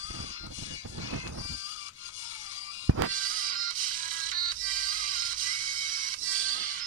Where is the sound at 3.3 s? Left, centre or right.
Right.